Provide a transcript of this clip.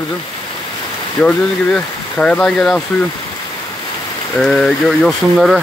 Gördüğünüz gibi kayadan gelen suyun yosunları.